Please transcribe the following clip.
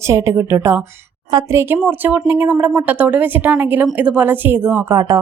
ആയിട്ട് കിട്ടും കേട്ടോ. കത്രികയ്ക്ക് മൂർച്ച കൂട്ടണമെങ്കിൽ നമ്മുടെ മുട്ടത്തോട് വെച്ചിട്ടാണെങ്കിലും ഇതുപോലെ ചെയ്ത് നോക്കാം കേട്ടോ.